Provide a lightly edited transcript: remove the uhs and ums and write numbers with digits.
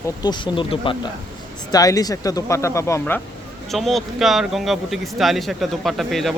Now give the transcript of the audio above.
কত সুন্দর দোপাট্টা, স্টাইলিশ একটা দোপাট্টা পাবো আমরা। চমৎকার গঙ্গা বুটিক স্টাইলিশ একটা দোপাট্টা পেয়ে যাব।